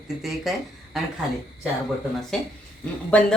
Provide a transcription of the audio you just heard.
तिथे एक आहे आणि खाली चार बटन असे बंद.